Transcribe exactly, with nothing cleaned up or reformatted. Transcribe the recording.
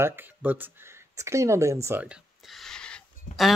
But it's clean on the inside. And